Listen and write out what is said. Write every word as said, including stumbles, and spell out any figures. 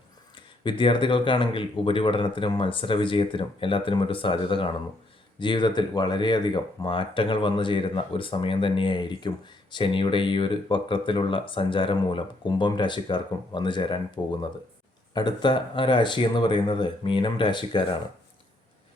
വിദ്യാർത്ഥികൾക്കാണെങ്കിൽ ഉപരിപഠനത്തിനും മത്സര വിജയത്തിനും എല്ലാത്തിനും ഒരു സാധ്യത കാണുന്നു. ജീവിതത്തിൽ വളരെയധികം മാറ്റങ്ങൾ വന്നു ചേരുന്ന ഒരു സമയം തന്നെയായിരിക്കും ശനിയുടെ ഈ ഒരു വക്രത്തിലുള്ള സഞ്ചാരം മൂലം കുംഭം രാശിക്കാർക്കും വന്നു ചേരാൻ പോകുന്നത്. അടുത്ത രാശി എന്ന് പറയുന്നത് മീനം രാശിക്കാരാണ്.